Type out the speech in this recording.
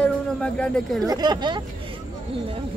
Uno más grande que el otro.